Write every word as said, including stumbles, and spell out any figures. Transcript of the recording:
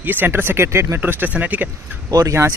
ये central secretariat metro station है, ठीक है। और यहाँ से।